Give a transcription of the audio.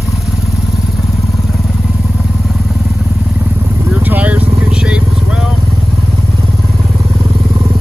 Rear tire's in good shape as well.